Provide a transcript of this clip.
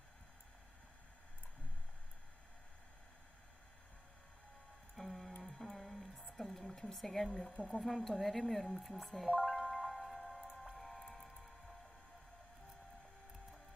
Sıkıldım, kimse gelmiyor. Cocofanto veremiyorum kimseye.